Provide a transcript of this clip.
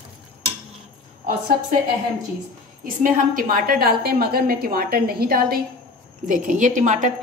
और सबसे अहम चीज़, इसमें हम टमाटर डालते हैं, मगर मैं टमाटर नहीं डाल रही। देखें ये टमाटर।